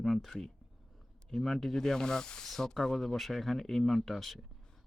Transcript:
মান 3। এই মানটি যদি আমরা ছক কাগজে বসাই, এখানে এই মানটা আসে।